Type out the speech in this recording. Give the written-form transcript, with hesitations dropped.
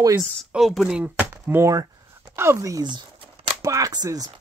Always opening more of these boxes.